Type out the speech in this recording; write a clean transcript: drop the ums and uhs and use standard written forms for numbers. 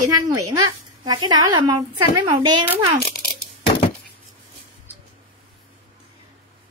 Chị Thanh Nguyễn á, là cái đó là màu xanh với màu đen đúng không?